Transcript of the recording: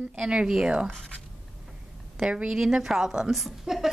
Interview. They're reading the problems.